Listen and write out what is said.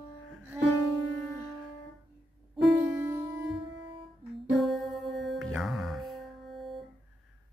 Ré, mi, do. Bien.